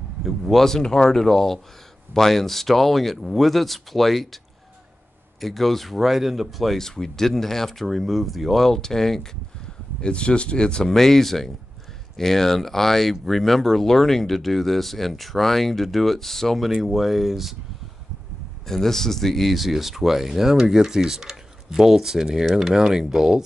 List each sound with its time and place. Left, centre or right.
0.2 s speech: centre
5.4 s speech: centre
6.8 s speech: centre
10.0 s speech: left
10.9 s speech: centre
18.7 s speech: centre